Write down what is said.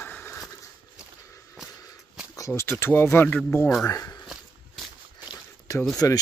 Close to 1,200 more till the finish.